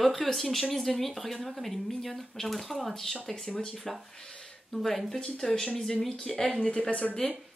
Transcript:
J'ai repris aussi une chemise de nuit, regardez-moi comme elle est mignonne. J'aimerais trop avoir un t-shirt avec ces motifs là. Donc voilà, une petite chemise de nuit qui elle n'était pas soldée.